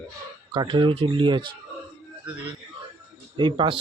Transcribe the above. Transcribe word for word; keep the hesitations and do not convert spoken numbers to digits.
কাঠেরও চুল্লি আছে। এই পাশ।